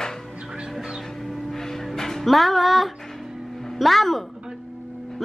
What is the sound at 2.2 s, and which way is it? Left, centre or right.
Music, centre.